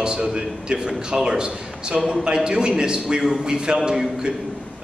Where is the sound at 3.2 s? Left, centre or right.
Centre.